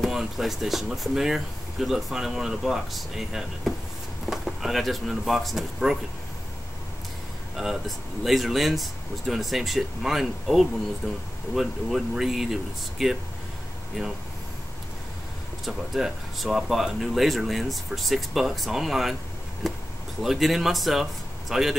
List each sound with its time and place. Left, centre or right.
0.0 s speech: centre
7.5 s speech: centre
11.0 s speech: centre
11.5 s speech: centre
15.6 s speech: centre